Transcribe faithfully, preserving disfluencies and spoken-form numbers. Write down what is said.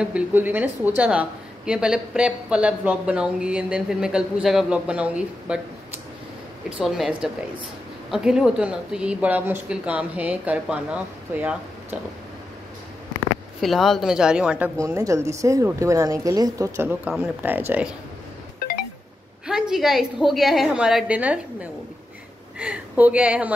बिल्कुल भी। मैंने सोचा था कि मैं पहले प्रेप वाला व्लॉग बनाऊंगी एंड then फिर मैं कल पूजा का व्लॉग बनाऊंगी, but it's all messed up guys. अकेले होते हो ना तो यही बड़ा मुश्किल काम है कर पाना। तो या चलो फ़िलहाल तो मैं जा रही हूँ आटा गूंदने जल्दी से रोटी बनाने के लिए, तो चलो काम निपटाया जाए। हाँ जी गाइस, हो गया है हमारा डिनर, मैं वो भी हो गया है हमारा।